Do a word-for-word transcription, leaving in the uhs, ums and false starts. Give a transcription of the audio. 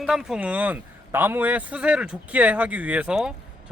횡단풍은 나무의 수세를 좋게 하기 위해서.